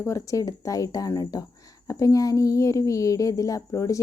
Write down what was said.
കുറച്ച് എടുത്തായിട്ടാണ് കേട്ടോ. അപ്പം ഞാൻ ഈ ഒരു വീഡിയോ ഇതിൽ അപ്ലോഡ്.